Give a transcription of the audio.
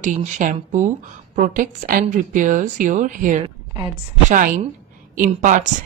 Shampoo protects and repairs your hair, adds shine, imparts